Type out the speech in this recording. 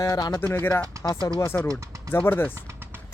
रानातून वगैरे हा सर्व असा रोड जबरदस्त.